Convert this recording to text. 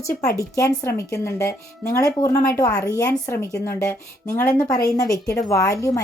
പഠിക്കാൻ ശ്രമിക്കുന്നുണ്ട്, നിങ്ങളെ പൂർണ്ണമായിട്ടും അറിയാൻ ശ്രമിക്കുന്നുണ്ട്, നിങ്ങളെന്ന് പറയുന്ന വ്യക്തിയുടെ വാല്യൂ.